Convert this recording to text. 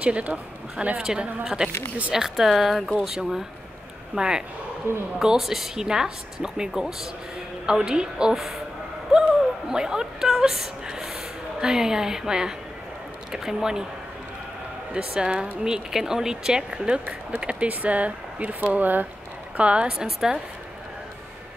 Chillen toch? We gaan even chillen. Gaat even. Het is echt goals, jongen. Maar goals is hiernaast. Nog meer goals. Audi of... Wow, mooie auto's. Ai, ai, ai. Maar ja, ik heb geen money. Dus me can only check. Look at these beautiful cars and stuff.